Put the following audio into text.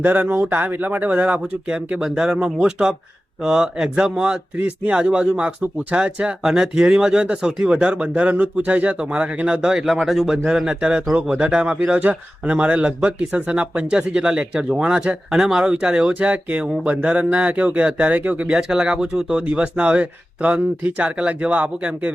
બંધારણમાં હું ટાઈમ એટલા માટે વધારે આપું છું, કેમ કે બંધારણમાં મોસ્ટ ઓફ એક્ઝામમાં 30ની આજુબાજુ માર્ક્સનું પૂછાય છે અને થિયરીમાં જોઈએ તો સૌથી વધારે બંધારણનું જ પૂછાય છે. તો મારા કાકીના એટલા માટે જ હું બંધારણને અત્યારે થોડોક વધારે ટાઈમ આપી રહ્યો છે અને મારે લગભગ કિશન સરના 85 જેટલા લેક્ચર જોવાના છે. અને મારો વિચાર એવો છે કે હું બંધારણને કેવું કે અત્યારે કેવું કે 2 જ કલાક આપું છું, તો દિવસના હવે 3થી 4 કલાક જેવા આપું, કેમ કે.